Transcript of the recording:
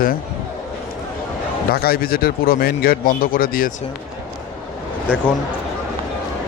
ঢাকা ইপিজেডের পুরো main gate বন্ধ করে দিয়েছে, দেখুন।